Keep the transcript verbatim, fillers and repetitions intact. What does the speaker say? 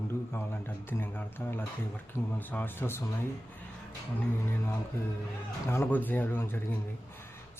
కావాలంటే అద్దె నేను కడతా, లేకపోతే working women's hostels ఉన్నాయి అని నేను ఆమెకు జ్ఞానబోధ చేయడం జరిగింది.